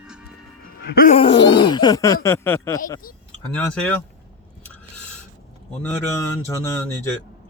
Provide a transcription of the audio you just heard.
안녕하세요. 오늘은 저는 이제